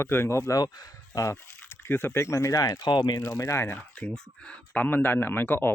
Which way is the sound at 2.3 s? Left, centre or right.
Left.